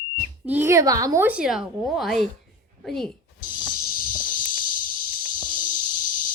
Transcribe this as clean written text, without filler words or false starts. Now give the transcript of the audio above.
이게 마못이라고? 아니.